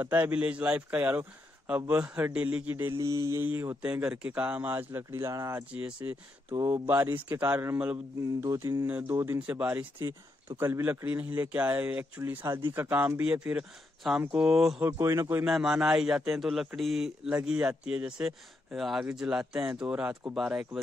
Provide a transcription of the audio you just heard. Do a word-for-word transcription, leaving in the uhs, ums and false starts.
पता है village life का यारो, अब डेली की डेली यही होते हैं घर के काम, आज लकड़ी लाना, आज ऐसे। तो बारिश के कारण मतलब दो तीन दो दिन से बारिश थी तो कल भी लकड़ी नहीं लेके आए। एक्चुअली शादी का काम भी है, फिर शाम को कोई ना कोई मेहमान आ ही जाते हैं तो लकड़ी लगी जाती है। जैसे आग जलाते हैं तो रात को बारह एक बजे।